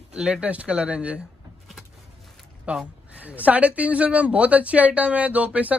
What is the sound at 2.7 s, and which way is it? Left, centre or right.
Speech, right.